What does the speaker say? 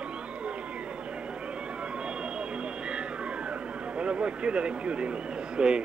Quando vuoi chiudere, chiudi. Sì.